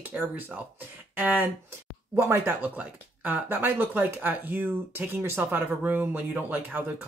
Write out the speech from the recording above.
Care of yourself. And what might that look like? That might look like you taking yourself out of a room when you don't like how the